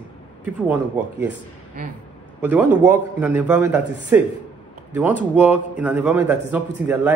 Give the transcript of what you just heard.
People want to work, yes. But they want to work in an environment that is safe. They want to work in an environment that is not putting their life.